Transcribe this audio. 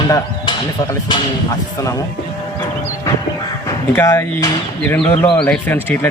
అన్ని సహకరిస్తామని ఆశిస్తున్నాము. ఇంకా ఈ 2 రోజుల్లో లైట్స్ కానీ స్ట్రీట్ లైట్స్.